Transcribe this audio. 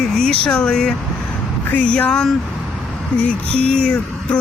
Вішали киян, які